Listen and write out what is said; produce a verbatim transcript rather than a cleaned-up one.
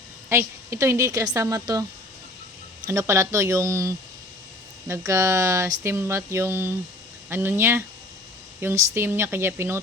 Ay, ito hindi kasama to. Ano pala to, yung nagka-steam rot yung ano niya, yung steam niya, kaya pinutol.